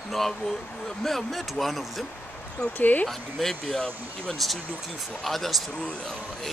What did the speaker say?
No, I may have met one of them. Okay. And maybe I'm even still looking for others through.